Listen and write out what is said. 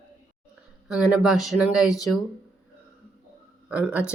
അങ്ങനെ ഭക്ഷണം കഴിച്ചു. അച്ഛൻ.